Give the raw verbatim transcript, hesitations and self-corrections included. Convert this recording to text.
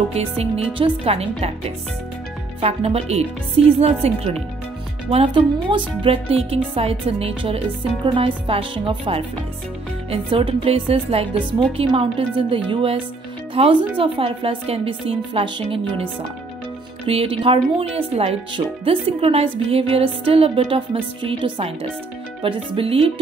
Showcasing nature's cunning tactics. Fact number eight. Seasonal synchrony. One of the most breathtaking sights in nature is synchronized flashing of fireflies. In certain places like the Smoky Mountains in the U S, thousands of fireflies can be seen flashing in unison, creating a harmonious light show. This synchronized behavior is still a bit of mystery to scientists, but it's believed